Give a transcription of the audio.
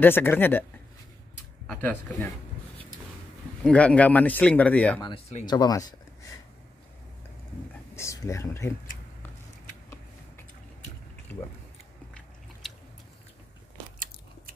Ada segernya ada? Ada segernya. Enggak manis sling berarti ya? Enggak manis sling. Coba Mas. Bismillahirrahmanirrahim. Coba.